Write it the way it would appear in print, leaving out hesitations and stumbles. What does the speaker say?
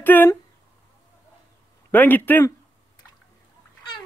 Gittin. Ben gittim.